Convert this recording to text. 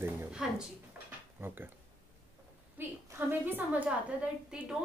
देंगे। हाँ जी। ओके। हमें भी समझ आता है that they don't.